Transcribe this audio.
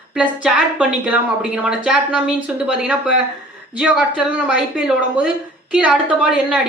Plus chat பண்ணிக்கலாம் அப்படிங்கிற மாதிரி. சேட்னா மீன்ஸ் வந்து பார்த்தீங்கன்னா இப்போ ஜியோ ஹாட்ஸ்டாரில் நம்ம ஐபிஎல் ஓடும்போது கீழே அடுத்த பால் என்ன.